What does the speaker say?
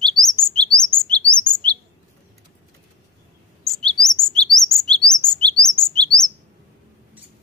(no speech)